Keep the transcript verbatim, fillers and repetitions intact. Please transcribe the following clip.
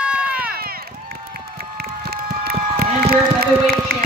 And your heavyweight champion.